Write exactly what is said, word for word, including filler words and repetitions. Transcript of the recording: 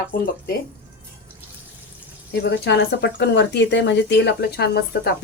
टाकून बघते. हे बघा, छान असं पटकन वरती येतंय, म्हणजे तेल आपलं छान मस्त तापलं.